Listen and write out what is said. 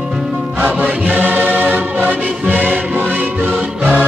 Amanhã pode ser muito tarde.